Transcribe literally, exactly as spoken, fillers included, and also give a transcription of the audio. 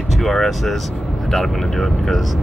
Two R S's. I doubt I'm gonna do it because